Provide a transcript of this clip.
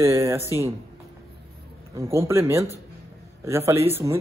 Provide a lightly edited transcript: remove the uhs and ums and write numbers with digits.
Assim, um complemento. Eu já falei isso